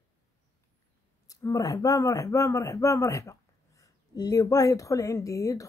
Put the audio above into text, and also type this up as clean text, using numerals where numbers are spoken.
مرحبا مرحبا مرحبا مرحبا. اللي باه يدخل عندي يدخل.